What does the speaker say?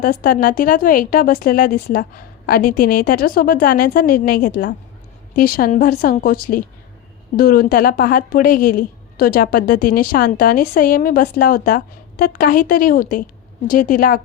असताना तिला तो एकटा बसलेला दिसला आणि तिने त्याच्यासोबत जाण्याचा निर्णय घेतला. ती क्षणभर संकोचली. दुरून त्याला पाहत पुढे गेली. तो ज्या पद्धतीने शांत आणि संयमी बसला होता, त्यात काहीतरी होते जे तिला.